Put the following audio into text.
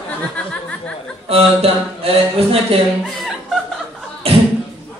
Да, вы знаете,